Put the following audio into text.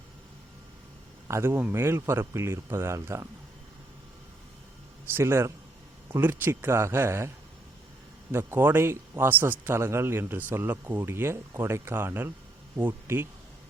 அதுவும் மேல் பரப்பில் இருப்பதால் தான். சிலர் குளிர்ச்சிக்காக இந்த கோடை வாசஸ்தலங்கள் என்று சொல்லக்கூடிய கொடைக்கானல், ஊட்டி.